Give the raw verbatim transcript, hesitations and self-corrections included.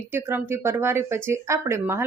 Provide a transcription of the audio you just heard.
નિત્યક્રમથી પરવારી પછી આપણે મહા.